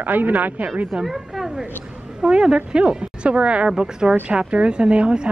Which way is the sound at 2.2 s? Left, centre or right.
Right.